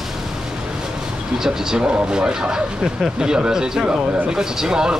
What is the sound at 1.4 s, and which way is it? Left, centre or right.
Speech, centre.